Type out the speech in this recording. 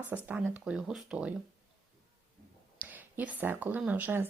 Маса стане такою густою. І все, коли ми вже